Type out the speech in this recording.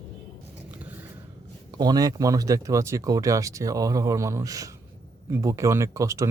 অনেক মানুষ দেখতে পাচ্ছি কোর্টে আসছে, অহরহ মানুষ বুকে অনেক কষ্ট।